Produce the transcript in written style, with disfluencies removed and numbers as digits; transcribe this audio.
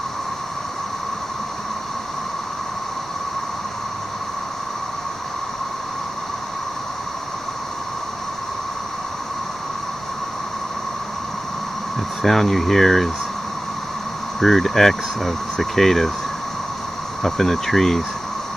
That sound you hear is Brood X of the cicadas up in the trees.